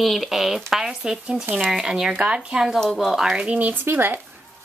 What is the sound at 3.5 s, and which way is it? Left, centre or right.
Speech, right.